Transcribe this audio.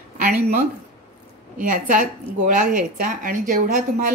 आणि मग ह्याचा गोळा घ्यायचा आणि जेवढा तुम्हाला